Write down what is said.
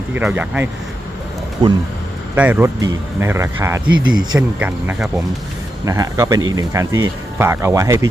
ที่เราอยากให้ คุณ ได้รถดีในราคาที่ดีเช่นกันนะครับผมนะฮะก็เป็นอีกหนึ่งคันที่ฝากเอาไว้ให้พิ